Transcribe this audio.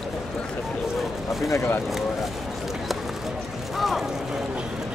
Ma prima che vado ora.